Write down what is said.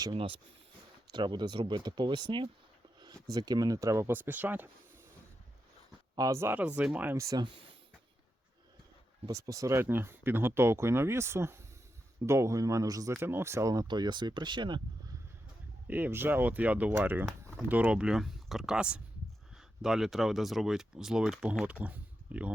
Що в нас треба буде зробити по весні, з якими не треба поспішати. А зараз займаємося безпосередньо підготовкою навісу. Довго він в мене вже затягнувся, але на то є свої причини. І вже от я доварюю, дороблю каркас. Далі треба буде зловити погодку його.